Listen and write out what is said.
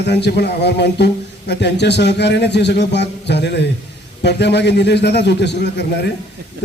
दादांचे पण आभार मानतो का त्यांच्या सहकार्यानेच हे सगळं बाग झालेलं आहे. पडद्यामागे निलेश दादाच होते सगळं करणारे.